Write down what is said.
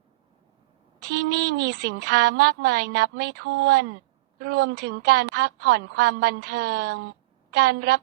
ที่นี่มีสินค้ามากมายนับไม่ถ้วน รวมถึงการพักผ่อนความบันเทิง การรับ